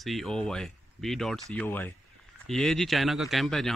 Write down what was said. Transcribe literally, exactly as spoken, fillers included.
C O Y B dot C O Y. ये जी China का camp है जहाँ।